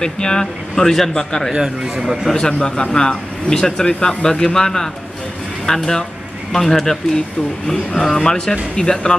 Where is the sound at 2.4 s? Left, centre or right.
Left.